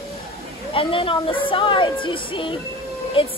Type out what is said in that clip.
And then on the sides, you see it's